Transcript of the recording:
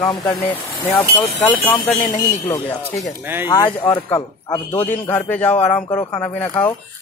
काम करने नहीं, आप कल काम करने नहीं निकलोगे आप, ठीक है? आज और कल आप 2 दिन घर पे जाओ, आराम करो, खाना पीना खाओ।